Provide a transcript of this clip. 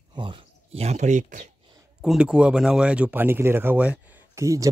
और यहाँ पर एक कुंड कुआं बना हुआ है जो पानी के लिए रखा हुआ है कि जब।